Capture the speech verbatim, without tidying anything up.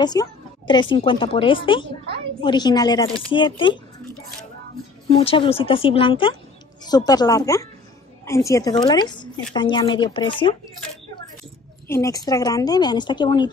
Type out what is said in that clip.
Precio. tres cincuenta por este. Original era de siete. Mucha blusita así blanca, súper larga, en siete dólares. Están ya a medio precio. En extra grande, vean esta qué bonita.